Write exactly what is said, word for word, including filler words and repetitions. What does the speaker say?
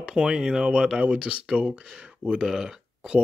Point, you know what, I would just go with a